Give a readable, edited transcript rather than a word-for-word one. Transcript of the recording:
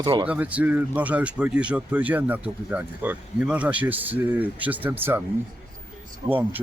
Kontrola. Nawet można już powiedzieć, że odpowiedziałem na to pytanie. Tak. Nie można się z przestępcami łączyć.